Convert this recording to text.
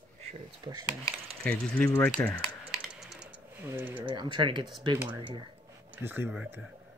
Sure, it's pushed in. Okay, just leave it right there. What is it right? I'm trying to get this big one right here. Just leave it right there.